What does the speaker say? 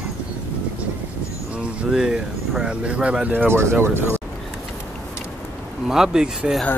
There, probably. Right about there. That work, that work, that work. My big fat hot.